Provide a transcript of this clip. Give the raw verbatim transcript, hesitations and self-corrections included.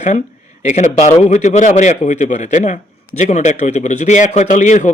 দেখান, এখানে বারোও হইতে পারে, আবার একও হইতে পারে, তাই না? যে কোনোটা একটা হইতে পারে। যদি এক হয় তাহলে এ হবে।